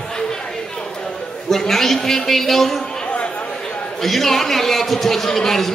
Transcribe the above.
Right now you can't bend over? You know I'm not allowed to touch anybody's.